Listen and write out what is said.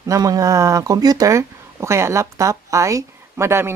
Na mga computer o kaya laptop ay madaming